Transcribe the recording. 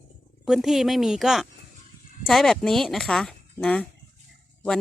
พื้นที่ไม่มีก็ ใช้แบบนี้นะคะนะ